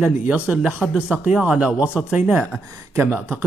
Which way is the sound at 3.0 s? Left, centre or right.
Right.